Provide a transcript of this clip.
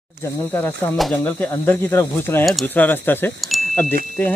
जंगल का रास्ता, हम लोग जंगल के अंदर की तरफ घुस रहे हैं दूसरा रास्ता से। अब देखते हैं।